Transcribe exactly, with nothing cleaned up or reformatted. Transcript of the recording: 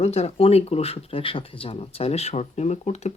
যারা অনেকগুলো সূত্র একসাথে জানো, চাইলে শর্ট নিয়মে করতে।